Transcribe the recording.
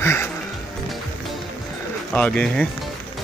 आ गए हैं।